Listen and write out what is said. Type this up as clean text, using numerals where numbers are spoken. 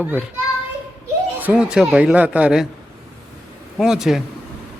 ખબર શું છે ભૈલા તારે? શું છે?